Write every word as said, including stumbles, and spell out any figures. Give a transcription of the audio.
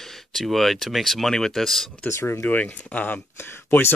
to, uh, to make some money with this, this room doing, um, voice.